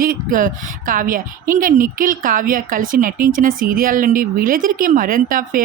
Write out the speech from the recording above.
కావ్య. ఇంకా నిఖిల్ కావ్య కలిసి నటించిన సీరియల్ నుండి వీళ్ళిద్దరికి మరింత.